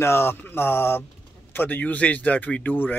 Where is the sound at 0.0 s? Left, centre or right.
Centre.